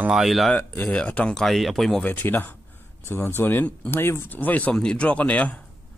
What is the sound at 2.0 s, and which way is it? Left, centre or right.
Speech, left.